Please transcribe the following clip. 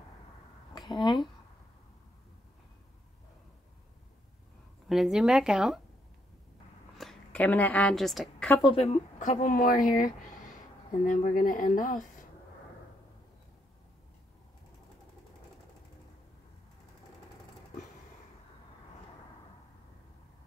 Okay. I'm going to zoom back out. Okay, I'm going to add just a couple more here, and then we're going to end off.